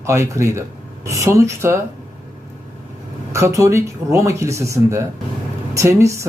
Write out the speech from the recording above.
Aykırıydı. Sonuçta Katolik Roma Kilisesi'nde temiz.